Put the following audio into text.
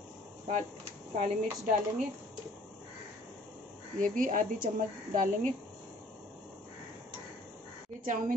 काली मिर्च डालेंगे, ये भी आधी चम्मच डालेंगे। ये चाउमीन।